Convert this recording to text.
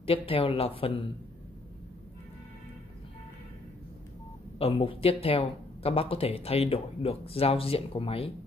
Tiếp theo là phần ở mục tiếp theo, các bác có thể thay đổi được giao diện của máy.